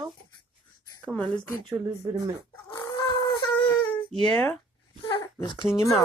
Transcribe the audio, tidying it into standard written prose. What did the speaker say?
Come on, let's get you a little bit of milk. Yeah? Let's clean your mouth.